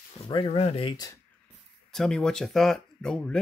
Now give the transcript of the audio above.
Right around 8. Tell me what you thought. No.